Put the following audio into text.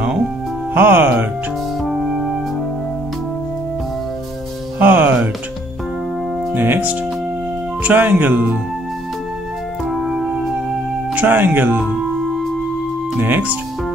Now heart, heart. Next, triangle, triangle. Next,